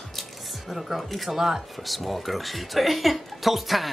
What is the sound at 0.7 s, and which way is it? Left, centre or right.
Speech, centre.